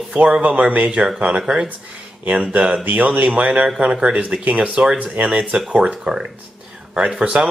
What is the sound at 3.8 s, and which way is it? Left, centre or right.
Speech, right.